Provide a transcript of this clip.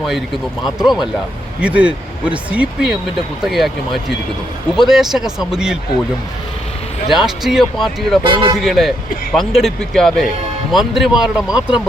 ായിരിക്കുന്നു. മാത്രവുമല്ല, ഇത് ഒരു CPM-ന്റെ കുത്തകയാക്കി മാറ്റിയിരിക്കുന്നു. ഉപദേശക സമിതിയിൽ പോലും രാഷ്ട്രീയ പാർട്ടിയുടെ പ്രതിനിധികളെ പങ്കെടുപ്പിക്കാതെ മന്ത്രിമാരുടെ മാത്രം.